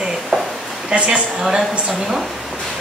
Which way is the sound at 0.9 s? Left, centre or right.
Right.